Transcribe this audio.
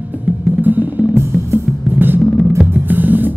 (no speech)